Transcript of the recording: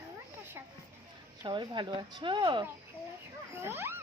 সবাই ভালো আছো?